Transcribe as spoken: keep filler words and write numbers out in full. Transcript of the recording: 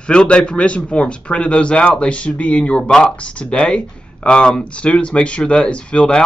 Field day permission forms, printed those out. They should be in your box today. Um, students, make sure that is filled out.